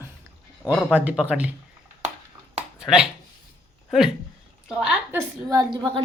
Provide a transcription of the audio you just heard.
और बादी पकडली. चढाय. तो कसली बादली पकडली.